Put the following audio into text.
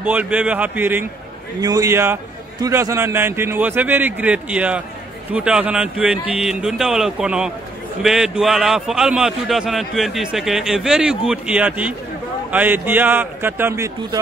Moolu bee be happyriŋ New Year. 2019 was a very great year. 2020, n dunta wo le kono. N be duwaa la fo Alamaa 2020 si ke a very good year ti. A ye diyaa ka tambi.